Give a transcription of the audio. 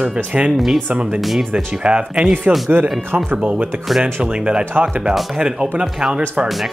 Service can meet some of the needs that you have and you feel good and comfortable with the credentialing that I talked about, go ahead and open up calendars for our next